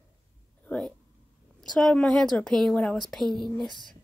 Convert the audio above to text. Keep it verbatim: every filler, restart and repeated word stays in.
Wait. Sorry, my hands were painting when I was painting this.